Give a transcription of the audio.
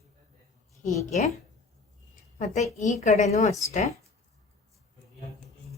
ಹೀಗೆ. ಮತ್ತು ಈ ಕಡೆನೂ ಅಷ್ಟೆ.